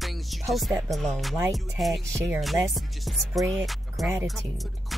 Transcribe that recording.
Post that below. Like, tag, share. Let's spread gratitude.